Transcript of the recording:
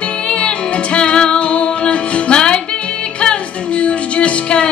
In the town. Might be 'cause the news just